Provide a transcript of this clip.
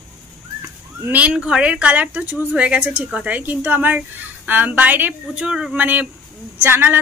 Main ঘরের colour তো choose হয়ে গেছে ঠিক কথাই, কিন্তু আমার বাইরে প্রচুর মানে জানালা।